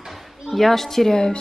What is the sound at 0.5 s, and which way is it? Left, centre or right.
Speech, centre.